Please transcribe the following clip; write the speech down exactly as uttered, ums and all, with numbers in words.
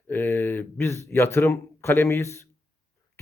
E, biz yatırım kalemiyiz.